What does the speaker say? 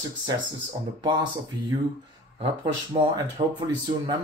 Successes on the path of EU rapprochement and hopefully soon